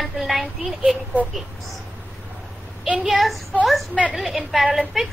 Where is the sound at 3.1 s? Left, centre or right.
Centre.